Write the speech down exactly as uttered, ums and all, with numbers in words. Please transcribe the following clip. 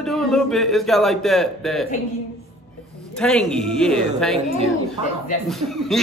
Do a little bit. It's got like that that tangy. Tangy, yeah, tangy. Yeah.